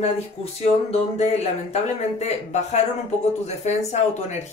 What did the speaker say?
Una discusión donde lamentablemente bajaron un poco tu defensa o tu energía.